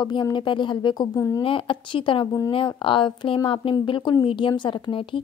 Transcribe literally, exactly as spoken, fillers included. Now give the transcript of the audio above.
अभी हमने पहले हलवे को भूनना है, अच्छी तरह भूनना है और फ्लेम आपने बिल्कुल मीडियम सा रखना है, ठीक।